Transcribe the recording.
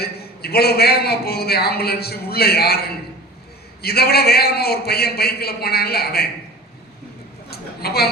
இவ்வளவு வேகமாக போகுது ஆம்புலன்ஸ், உள்ள யாருன்னு. இதை விட வேகமாக ஒரு பையன் பைக்கில் போனான்ல அவன். அப்போ.